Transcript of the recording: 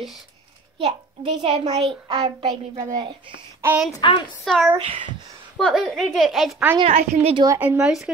Yeah, these are my baby brother. And so what we're going to do is I'm going to open the door and Mo's going